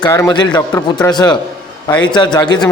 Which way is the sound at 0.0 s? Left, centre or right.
Centre.